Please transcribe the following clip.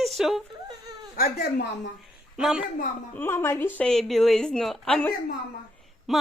Пішов. А де мама? А де мама? Мама вішає білизну, а ми де мама?